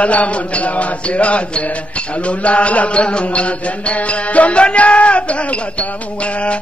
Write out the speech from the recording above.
La mun tala sirate alula la benu. Dongone be watamuwe.